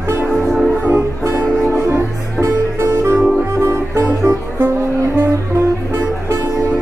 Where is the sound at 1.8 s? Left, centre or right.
Right.